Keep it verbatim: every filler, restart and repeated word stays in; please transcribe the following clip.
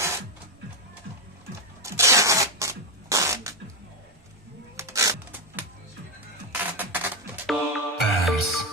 Bams.